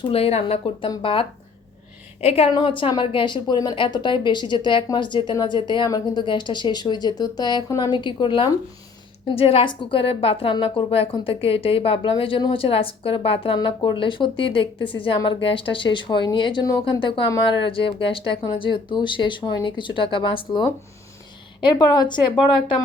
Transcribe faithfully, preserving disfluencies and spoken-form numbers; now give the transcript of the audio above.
চুলাই রান্না করতাম ভাত। এই কারণে হচ্ছে আমার গ্যাসের পরিমাণ এতটাই বেশি যেত, এক মাস যেতে না যেতে আমার কিন্তু গ্যাসটা শেষ হয়ে যেত। তো এখন আমি কি করলাম যে রাইস কুকারে ভাত রান্না করবো এখন থেকে, এটাই ভাবলাম। এই জন্য হচ্ছে রাইস কুকারে ভাত রান্না করলে সত্যিই দেখতেছি যে আমার গ্যাসটা শেষ হয়নি। এই জন্য ওখান থেকেও আমার যে গ্যাসটা এখনও যেহেতু শেষ হয়নি, কিছু টাকা বাঁচলো। এরপর হচ্ছে বড় একটা।